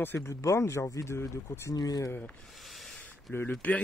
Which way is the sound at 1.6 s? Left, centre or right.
Left.